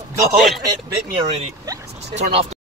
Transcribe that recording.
Go, it bit me already. Turn off.